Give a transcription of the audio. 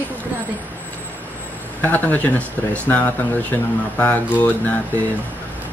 Grabe. Nakakatanggal siya ng stress, nakakatanggal siya ng mga pagod natin.